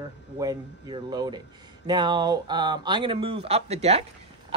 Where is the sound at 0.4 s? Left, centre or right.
Centre.